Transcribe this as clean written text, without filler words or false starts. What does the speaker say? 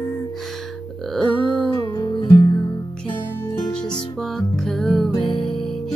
Oh, you just walk away.